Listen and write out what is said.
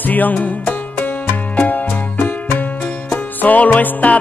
Solo está.